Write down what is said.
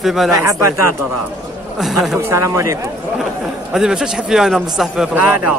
في ملاعب. حابة تهضر. السلام عليكم. هذه ما مشاتش حفيانه بصح في لا لا.